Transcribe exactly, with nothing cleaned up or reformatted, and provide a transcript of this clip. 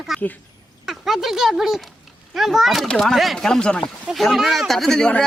பத்திரிக்கை எப்படி? நான் போறேன். பத்திரிக்கை வேணாம், கிளம்பு சொன்னாங்க. என்னடா தட்டு தள்ளி விடுற?